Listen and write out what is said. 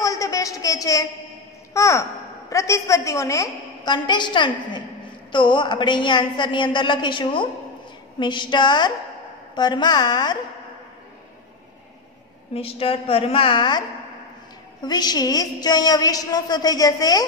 All the best કે છે? હા, પ્રતિસ્પર્ધીઓને, કન્ટેસ્ટન્ટને. તો આપણે અહીંયા આન્સરની અંદર લખીશું, Mister Parmar wishes. જો અહીંયા વિશનું શું થઈ જશે?